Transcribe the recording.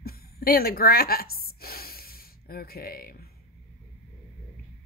In the grass. Okay.